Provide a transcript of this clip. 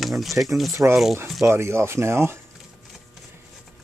I'm taking the throttle body off now.